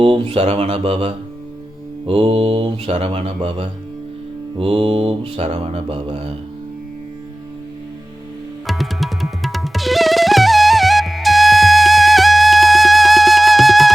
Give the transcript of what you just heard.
Om Saravana Bhava, Om Saravana Bhava, Om Saravana Bhava.